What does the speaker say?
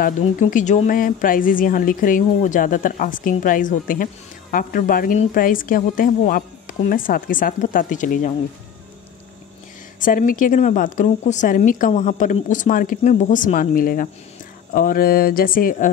दूँ, क्योंकि जो मैं प्राइजेज़ यहाँ लिख रही हूँ वो ज़्यादातर आस्किंग प्राइस होते हैं। After bargaining price क्या होते हैं वो आपको मैं साथ के साथ बताती चली जाऊँगी। सेरेमिक की अगर मैं बात करूँ तो सेरेमिक का वहाँ पर उस मार्केट में बहुत सामान मिलेगा। और जैसे